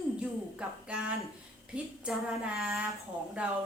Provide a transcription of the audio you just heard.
อยู่กับการพิจารณาของเรา